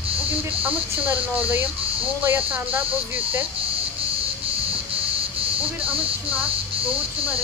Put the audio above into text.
Bugün bir anıt çınarın oradayım. Muğla yatağında, Bozüyük'te. Bu bir anıt çınar, Doğu Çınarı.